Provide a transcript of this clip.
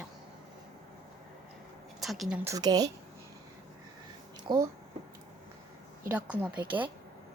애착 인형 2개, 그리고 리락쿠마 베개.